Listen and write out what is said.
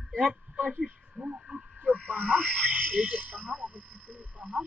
এক পাশে সুউচ্চ পাহাড়, এই যে পাহাড়, আমার পিছনে পাহাড়।